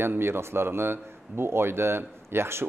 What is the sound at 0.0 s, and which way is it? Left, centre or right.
A man's voice, right.